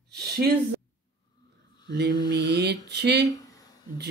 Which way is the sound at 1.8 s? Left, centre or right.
Right.